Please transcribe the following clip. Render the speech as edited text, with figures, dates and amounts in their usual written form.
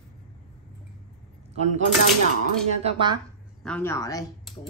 Còn con dao nhỏ nha các bác, dao nhỏ đây cũng.